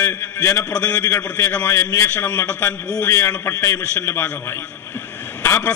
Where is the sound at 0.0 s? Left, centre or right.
Left.